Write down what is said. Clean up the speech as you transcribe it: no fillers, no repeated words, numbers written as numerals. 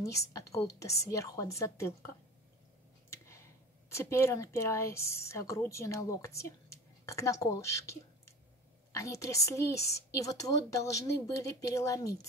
Вниз откуда-то сверху от затылка. Теперь он, опираясь за грудью на локти, как на колышки. Они тряслись и вот-вот должны были переломиться.